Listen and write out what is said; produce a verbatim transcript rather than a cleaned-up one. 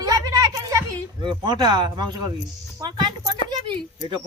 যাবি না, কেন যাবি? পাঁটা মাংস খাবি। কোন কোনটা যাবি? এটা।